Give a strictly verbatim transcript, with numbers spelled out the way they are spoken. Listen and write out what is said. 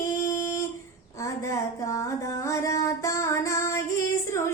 ಅದಕ್ಕಾಧಾರ ತಾನಾಗಿ.